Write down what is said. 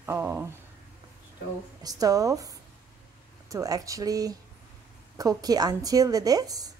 or stove to actually cook it until it is.